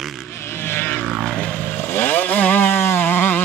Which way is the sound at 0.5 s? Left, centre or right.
Left.